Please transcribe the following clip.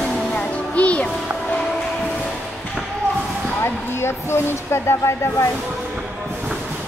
Мяч. И... Молодец, Сонечка, давай, давай.